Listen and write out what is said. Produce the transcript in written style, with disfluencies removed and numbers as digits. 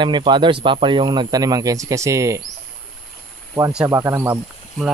Ni Father, si Papa yung nagtanim ng Kensi kasi kuwan siya baka nang.